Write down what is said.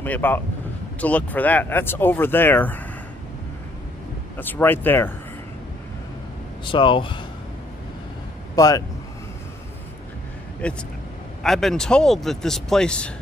Me about to look for that. That's over there. That's right there. So, but I've been told that this place